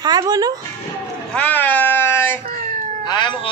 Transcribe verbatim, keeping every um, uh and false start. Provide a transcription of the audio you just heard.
हाय बोलो। Hi, I am.